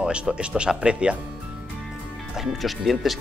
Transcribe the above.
Esto se aprecia. Hay muchos clientes.